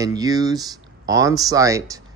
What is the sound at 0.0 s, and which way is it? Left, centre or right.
Speech, centre.